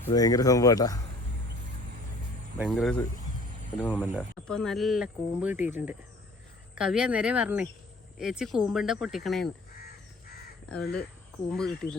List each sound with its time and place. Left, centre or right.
0.1 s speech: centre
2.6 s speech: centre
9.7 s crow: left
11.4 s speech: centre